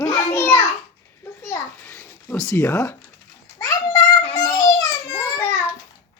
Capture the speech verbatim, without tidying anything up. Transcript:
Siyah. Bu siyah. O siyah. Ben pembe. Bu beyaz.